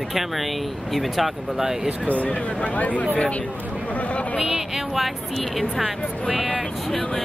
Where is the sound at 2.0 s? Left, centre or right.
Left.